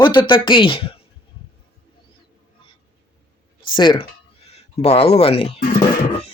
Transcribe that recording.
От отакий сир балований.